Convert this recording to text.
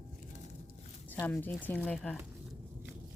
ฉ่ำจริงๆเลยค่ะ